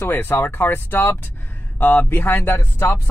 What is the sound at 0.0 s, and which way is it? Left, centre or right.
Speech, left.